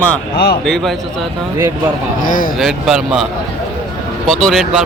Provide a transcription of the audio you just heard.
হ্যাঁ। দেখি ভাই চাচা এটা। Red Burma. Red Burma. কত রেড?